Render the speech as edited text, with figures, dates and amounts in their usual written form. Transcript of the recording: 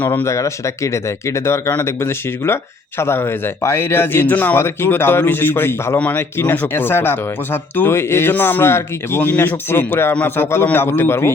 নরম জায়গাটা সেটা কেটে দেয়। কেটে দেওয়ার কারণে দেখবেন যে শীষগুলো সাদা হয়ে যায়। পাইরাজিন এর জন্য আমাদের কি করতে হয়, বিশেষ করে ভালো মানের কীটনাশক প্রয়োগ করতে হয়। তো এর জন্য আমরা আর কি কি কীটনাশক প্রয়োগ করে আমরা পোকা দমন করতে পারবো।